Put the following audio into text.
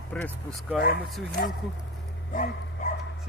Приспускаємо цю гілку. І